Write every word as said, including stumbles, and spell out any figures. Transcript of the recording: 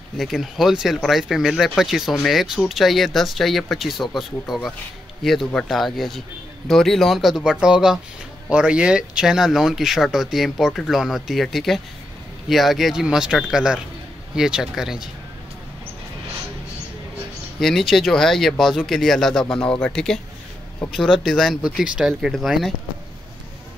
लेकिन wholesale price पे मिल रहा है पच्चीस सौ में। एक सूट चाहिए, दस चाहिए, पच्चीस सौ का सूट होगा। ये दुपट्टा आ गया जी, डोरी लॉन का दुपट्टा होगा और ये चाइना लॉन की शर्ट होती है, इंपोर्टेड लॉन होती है, ठीक है। ये आ गया जी मस्टर्ड कलर, ये चेक करें जी। ये नीचे जो है ये बाजू के लिए अलग बना होगा, ठीक है। खूबसूरत design, boutique style के डिज़ाइन है।